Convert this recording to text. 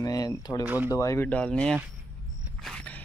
में थोड़ी बहुत दवाई भी डालनी है।